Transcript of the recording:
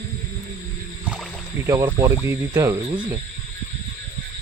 এটা আবার পরে দিয়ে দিতে হবে, বুঝলে?